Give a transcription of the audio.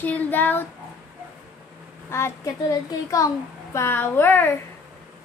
Shield out. At katulad kay Kong, power!